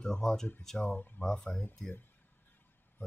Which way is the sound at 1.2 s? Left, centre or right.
Centre.